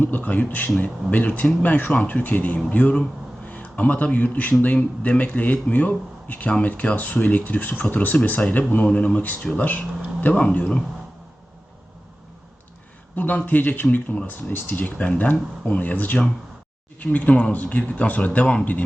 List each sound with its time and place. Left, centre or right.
0.0 s speech: left
13.1 s speech: left